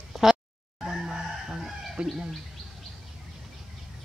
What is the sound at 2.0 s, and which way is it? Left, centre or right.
Bird, right.